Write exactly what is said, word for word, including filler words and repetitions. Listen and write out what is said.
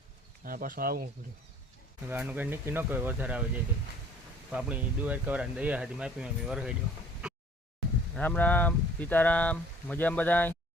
આ પાછું આવવું પડ્યું. હવે આનું કંઈ નક્કી ન કહેવાય, વધારે આવે જાય તો. આપણી દ્વારકાવાળાની દયા હતી, માપી માપી વરસાઈ. રામ રામ સીતારામ, મજામાં બધાય?